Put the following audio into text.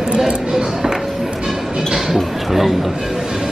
오, 잘 나온다.